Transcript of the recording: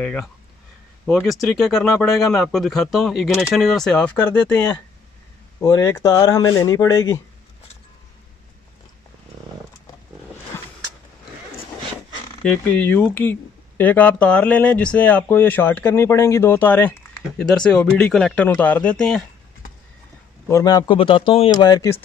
वो किस तरीके करना पड़ेगा मैं आपको दिखाता हूँ। इग्निशन इधर से ऑफ़ कर देते हैं और एक तार हमें लेनी पड़ेगी, एक यू की एक आप तार ले लें जिससे आपको ये शॉर्ट करनी पड़ेंगी दो तारें। इधर से OBD connector उतार देते हैं और मैं आपको बताता हूँ ये वायर किस।